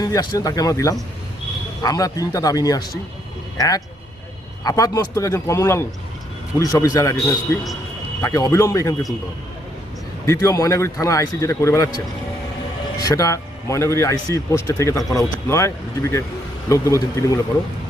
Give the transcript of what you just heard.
আসছেন, তাকে আমরা দিলাম। আমরা তিনটা দাবি নিয়ে আসছি। এক, আপাদমস্তক একজন communal police officer additional SP, তাকে অবিলম্বে এখান থেকে তুলতে হবে। দ্বিতীয়, ময়নাগুড়ি থানা আইসি যেটা করে বেড়াচ্ছেন, সেটা ময়নাগুড়ি আইসির পোস্টে থেকে তার করা উচিত নয়। বিজেপিকে লোক বলছেন তৃণমূলে করো।